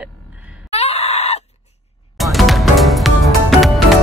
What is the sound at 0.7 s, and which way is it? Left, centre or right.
Groan, left.